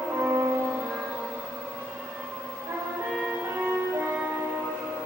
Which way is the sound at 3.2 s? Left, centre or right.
Right.